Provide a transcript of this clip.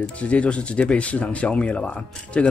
直接被市场消灭了吧？这个。